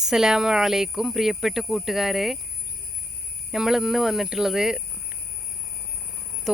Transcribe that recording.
അസ്സലാമു അലൈക്കും പ്രിയപ്പെട്ട കൂട്ടുകാരെ, നമ്മൾ ഇന്ന് വന്നിട്ടുള്ളത്.